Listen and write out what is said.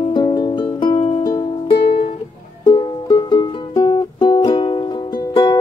(no speech)